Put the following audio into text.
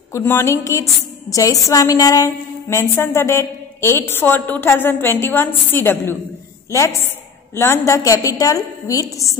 Good morning kids. Jai Swaminarayan. Mention the date 8/4/2021 CW. Let's learn the capital with.